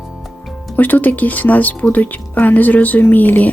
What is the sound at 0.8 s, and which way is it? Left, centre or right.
Speech, left.